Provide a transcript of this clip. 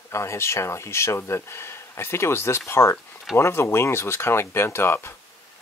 On his channel, he showed that, I think it was this part, one of the wings was kind of like bent up.